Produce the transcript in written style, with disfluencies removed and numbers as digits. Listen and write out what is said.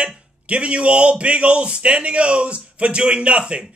Giving you all big old standing O's for doing nothing.